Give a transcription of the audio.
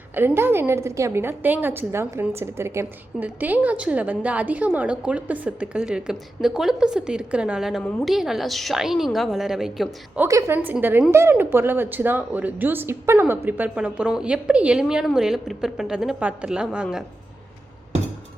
ரெண்டாவது என்ன எடுத்திருக்கேன் அப்படின்னா தேங்காய்ச்சில் தான் ஃப்ரெண்ட்ஸ் எடுத்திருக்கேன். இந்த தேங்காய்ச்சில்ல வந்து அதிகமான கொழுப்பு சத்துக்கள் இருக்குது. இந்த கொழுப்பு சத்து இருக்கிறனால நம்ம முடியை நல்லா ஷைனிங்காக வளர வைக்கும். ஓகே ஃப்ரெண்ட்ஸ், இந்த ரெண்டே ரெண்டு பொருளை வச்சு தான் ஒரு ஜூஸ் இப்போ நம்ம ப்ரிப்பேர் பண்ண போகிறோம். எப்படி எளிமையான முறையில் ப்ரிப்பேர் பண்ணுறதுன்னு பார்த்துடலாம் வாங்க.